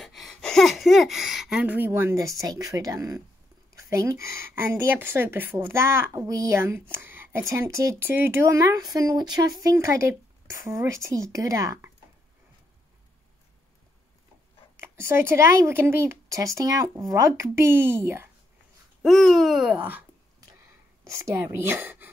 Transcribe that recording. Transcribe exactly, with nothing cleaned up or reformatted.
And we won the sacred um thing. And the episode before that, we um attempted to do a marathon, which I think I did pretty good at. So today we're gonna be testing out rugby. Ooh, scary.